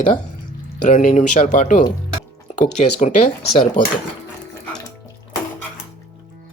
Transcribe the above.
2 నిమిషాల పాటు కుక్ చేసుకుంటే సరిపోతుంది.